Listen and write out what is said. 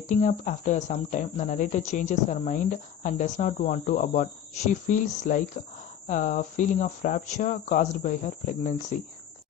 Getting up after some time, the narrator changes her mind and does not want to abort. She feels like a feeling of rapture caused by her pregnancy.